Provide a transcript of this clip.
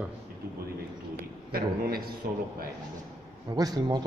Il tubo di Venturi, però non è solo quello. Ma questo è il motore.